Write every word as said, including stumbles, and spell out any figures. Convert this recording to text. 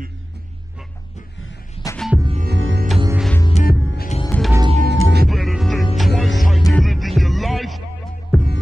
Better think twice how you living your life.